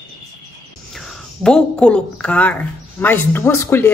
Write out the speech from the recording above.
Vou colocar mais 2 colheres.